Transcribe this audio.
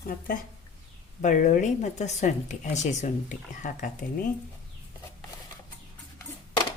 ಮತ್ತು ಬೆಳ್ಳುಳ್ಳಿ ಮತ್ತು ಶುಂಠಿ, ಹಸಿ ಶುಂಠಿ ಹಾಕತ್ತೀನಿ.